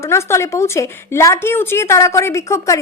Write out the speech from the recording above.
ঘটনাস্থলে পৌঁছে লাঠি উঁচিয়ে তাড়া করে বিক্ষোভকারী।